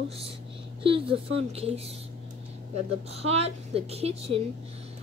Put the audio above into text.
Here's the phone case. Got the pot, the kitchen.